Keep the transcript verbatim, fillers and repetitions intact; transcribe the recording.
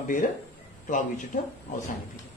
പേര് ക്ലാവ് വെച്ചിട്ട് അവസാനിപ്പിക്കും.